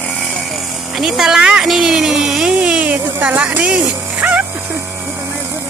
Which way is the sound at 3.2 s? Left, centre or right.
Right.